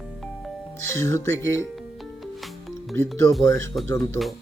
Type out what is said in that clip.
শিশু থেকে বৃদ্ধ বয়স পর্যন্ত।